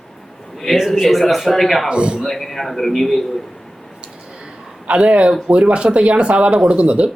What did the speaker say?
ഒരു വർഷത്തേക്കാണോ കൊടുക്കുന്നത്? എങ്ങനെയാണ് അത് റിന്യൂ ചെയ്ത്? അത് ഒരു വർഷത്തേക്കാണ് സാധാരണ കൊടുക്കുന്നത്.